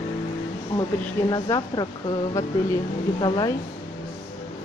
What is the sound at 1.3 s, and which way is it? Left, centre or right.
Speech, centre.